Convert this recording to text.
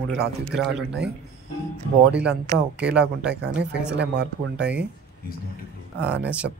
మూడు రాతి విగ్రహాలు ఉన్నాయి. బాడీలు అంతా ఒకేలాగా ఉంటాయి కానీ ఫేసులే మార్పు ఉంటాయి అనేసి.